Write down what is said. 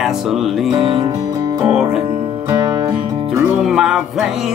Gasoline pouring through my veins.